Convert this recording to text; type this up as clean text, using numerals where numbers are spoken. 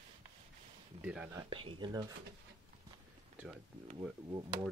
Did I not pay enough? What more?